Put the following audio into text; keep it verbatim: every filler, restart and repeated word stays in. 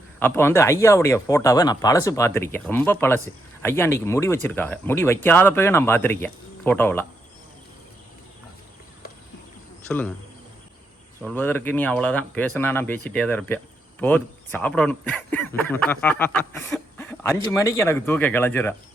அப்போ வந்து ஐயாவுடைய ஃபோட்டோவை நான் பழசு பார்த்துருக்கேன், ரொம்ப பழசு. ஐயா அன்றைக்கி முடி வச்சுருக்காங்க, முடி வைக்காதப்பவே நான் பார்த்துருக்கேன் ஃபோட்டோவெல்லாம். சொல்லுங்கள். சொல்வதற்கு நீ அவ்வளோதான், பேசுனா நான் பேசிகிட்டே தான் இருப்பேன். போதும், சாப்பிடணும். அஞ்சு மணிக்கு எனக்கு தூக்கம் கலைஞ்சிடும்.